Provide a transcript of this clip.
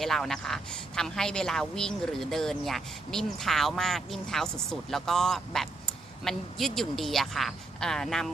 เรานะคะทำให้เวลาวิ่งหรือเดินเนี่ยนิ่มเท้ามากนิ่มเท้าสุดๆ แล้วก็แบบ มันยืดหยุ่นดีอะค่ะ นำ